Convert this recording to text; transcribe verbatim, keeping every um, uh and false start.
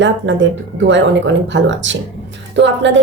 আপনাদের দোয়ায় অনেক অনেক ভালো আছি। তো আপনাদের।